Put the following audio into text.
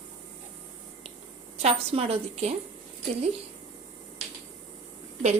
Chops ಮಾಡೋದಕ್ಕೆ ಇಲ್ಲಿ.